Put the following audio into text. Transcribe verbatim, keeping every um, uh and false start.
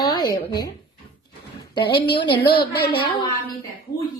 ยโอเค แต่ไอ้มิ้วเนี่ยเลิกได้แล้ว วามีแต่ผู้หญิง